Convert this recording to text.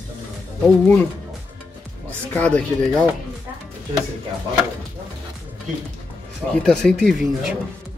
Olha o Uno. Escada aqui, legal. Esse aqui tá 120, ó.